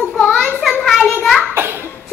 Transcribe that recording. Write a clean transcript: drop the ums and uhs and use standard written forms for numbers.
कौन संभालेगा?